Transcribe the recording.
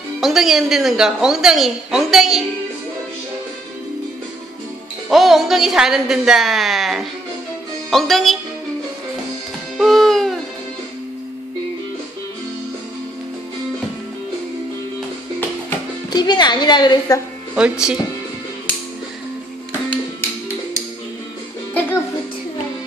엉덩이 흔드는 거. 엉덩이, 엉덩이. 오, 엉덩이 잘 흔든다. 엉덩이. 우. TV는 아니라 그랬어. 옳지. 내가 붙여라.